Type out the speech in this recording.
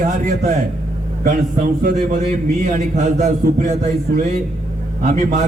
येत आहे, कारण संसदेमध्ये मी आणि खासदार सुप्रियाताई सुळे आम्ही.